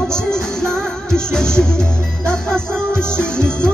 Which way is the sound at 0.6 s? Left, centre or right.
Centre.